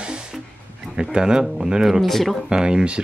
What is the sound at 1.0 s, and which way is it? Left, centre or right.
Speech, right.